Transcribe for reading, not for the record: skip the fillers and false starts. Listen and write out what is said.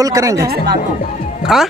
करेंगे। हाँ।